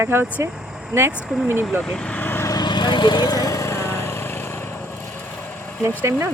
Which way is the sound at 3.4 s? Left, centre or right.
Left.